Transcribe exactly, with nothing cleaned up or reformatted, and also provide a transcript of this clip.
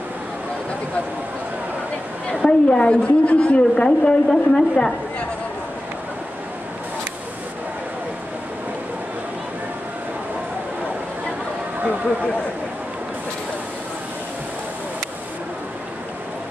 ファイヤーいちいちきゅう開講いたしました。